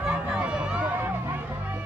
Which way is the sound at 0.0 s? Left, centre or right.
Centre.